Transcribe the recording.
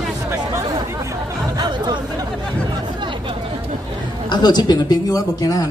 啊，阁有这边的朋友，我无惊咱。